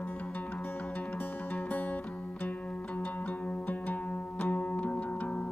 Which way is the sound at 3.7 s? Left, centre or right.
Left.